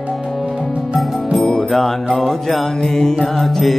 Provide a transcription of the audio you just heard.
পুরানো জানিয়াছে।